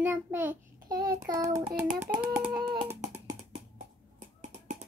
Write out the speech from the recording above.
In a bed, Coco in a bed.